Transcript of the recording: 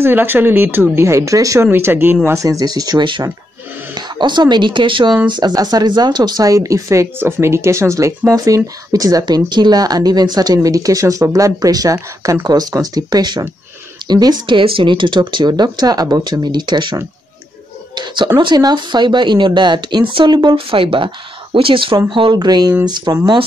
Will actually lead to dehydration, which again worsens the situation. Also, medications, as a result of side effects of medications like morphine, which is a painkiller, and even certain medications for blood pressure can cause constipation. In this case, you need to talk to your doctor about your medication. So, not enough fiber in your diet. Insoluble fiber, which is from whole grains, from most